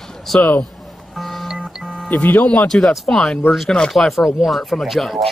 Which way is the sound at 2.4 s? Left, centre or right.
Centre.